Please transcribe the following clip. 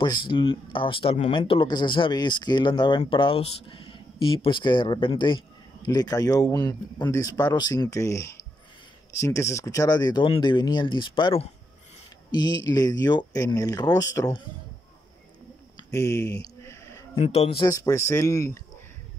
Pues hasta el momento lo que se sabe es que él andaba en Prados y pues que de repente le cayó un disparo sin que se escuchara de dónde venía el disparo y le dio en el rostro. Entonces pues él